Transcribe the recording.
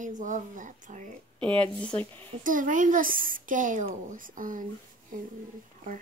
I love that part. Yeah, just like the rainbow scales on him or